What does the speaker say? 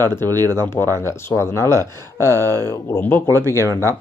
அடுத்து வெளியிட தான் போகிறாங்க. ஸோ அதனால் ரொம்ப குழப்பிக்க வேண்டாம்.